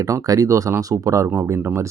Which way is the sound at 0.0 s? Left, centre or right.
Right.